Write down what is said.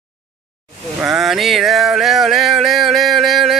มานี่เร็วเร็วเร็วเร็วเร็วเร็วเร็